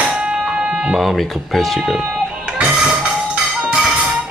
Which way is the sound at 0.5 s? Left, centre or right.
Centre.